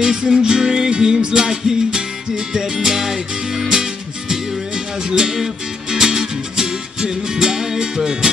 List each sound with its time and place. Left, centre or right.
0.0 s music: centre
5.1 s music: centre